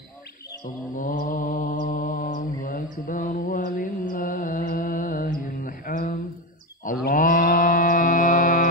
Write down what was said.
Allahu Akbar walillahil hamd. Allah.